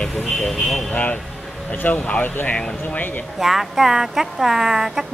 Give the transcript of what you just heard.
Quận Trường, thành phố Cần Thơ. Rồi số điện thoại cửa hàng mình số mấy vậy? Dạ, các.